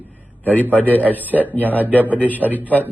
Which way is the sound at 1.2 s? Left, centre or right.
Right.